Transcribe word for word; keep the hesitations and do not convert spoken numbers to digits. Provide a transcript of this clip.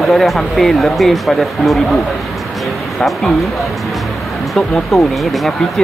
Harga dia hampir lebih pada sepuluh ribu. Tapi untuk motor ni dengan feature.